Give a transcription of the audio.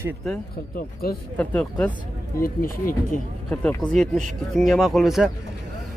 7 49 49 72. 49 72. Kimga ma'qul bo'lsa.